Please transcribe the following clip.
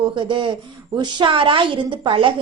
போகுது. உஷாரா இருந்து பழகு.